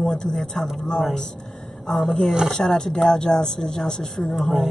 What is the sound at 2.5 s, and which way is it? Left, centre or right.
A woman's voice, centre.